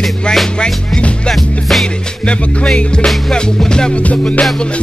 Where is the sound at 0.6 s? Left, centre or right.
Left.